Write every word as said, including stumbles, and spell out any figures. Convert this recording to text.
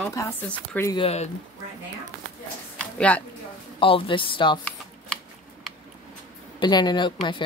House is pretty good. Right now? Yes. We got all of this stuff. Banana Note, my favorite.